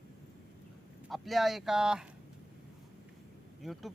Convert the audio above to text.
आपल्या एका यूट्यूब.